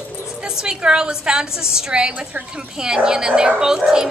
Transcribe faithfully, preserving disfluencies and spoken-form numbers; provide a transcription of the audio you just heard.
This sweet girl was found as a stray with her companion, and they both came